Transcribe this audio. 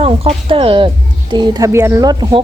น้องคอปเตอร์ตีทะเบียนรถ